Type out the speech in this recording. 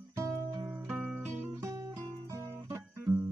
(no speech)